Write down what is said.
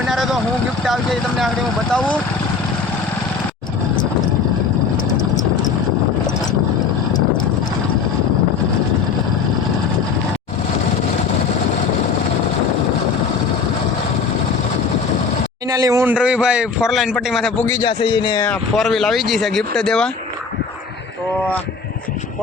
બનારે તો હું ગિફ્ટ આવશે એ તમને આગળ હું બતાવું. ફાઇનલી હું ને રવિભાઈ ફોર લાઈન પટ્ટી માથે પૂગી જશે ને ફોર વ્હીલ આવી ગઈ છે ગિફ્ટ દેવા. તો.